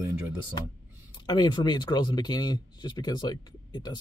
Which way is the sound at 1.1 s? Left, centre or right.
Centre.